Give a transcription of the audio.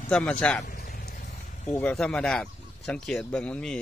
ธรรมชาติ ปลูกแบบธรรมดา สังเกตเบิ่งมันมี